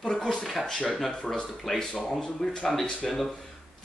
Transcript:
But of course they kept shouting out for us to play songs, and we were trying to explain to them,